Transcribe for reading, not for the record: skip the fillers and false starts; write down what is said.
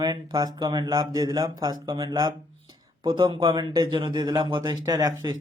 First comment লাভ দিয়ে দিলাম, first comment লাভ। প্রথম কমেন্টের জন্য দিয়ে দিলাম কত স্টার? 100।